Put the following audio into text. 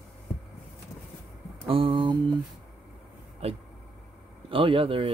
Oh yeah, there